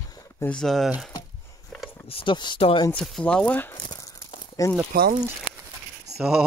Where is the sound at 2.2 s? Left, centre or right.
Left.